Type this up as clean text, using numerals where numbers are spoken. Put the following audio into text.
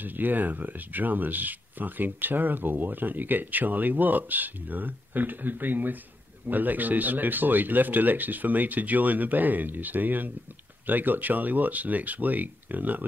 I said, yeah, but his drummer's fucking terrible. Why don't you get Charlie Watts, you know? Who'd been with Alexis before. He'd left Alexis for me to join the band, you see, and they got Charlie Watts the next week, and that was